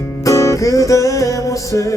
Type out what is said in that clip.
그대 모습.